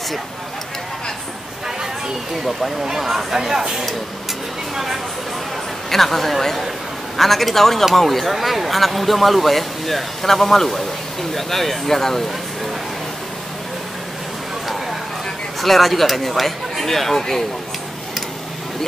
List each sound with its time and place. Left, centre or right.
2.8 s speech: centre
3.1 s speech: centre
3.3 s speech: centre
5.9 s speech: centre
8.3 s speech: centre
15.6 s speech: centre